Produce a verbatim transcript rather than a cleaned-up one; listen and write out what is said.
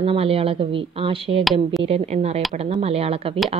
മലയാള കവി, ആശയഗംഭീരൻ എന്നറിയപ്പെടുന്ന മലയാള കവി.